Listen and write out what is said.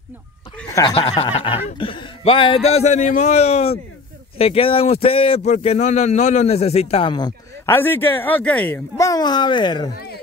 No. Va, entonces ni modo. Se quedan ustedes porque no los necesitamos. Así que, ok, vamos a ver.